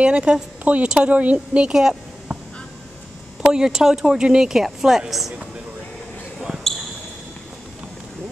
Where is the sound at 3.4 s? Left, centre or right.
Centre.